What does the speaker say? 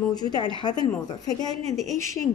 موجودة على هذا الموضوع. فقال لنا the Asian.